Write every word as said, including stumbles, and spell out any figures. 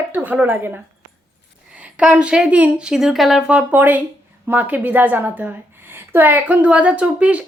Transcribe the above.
একটু ভালো লাগে না, কারণ সেই দিন সিঁদুর খেলার পর পরেই মাকে বিদায় জানাতে হয়। তো এখন দু হাজার চব্বিশ।